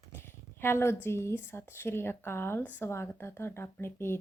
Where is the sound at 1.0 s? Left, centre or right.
Left.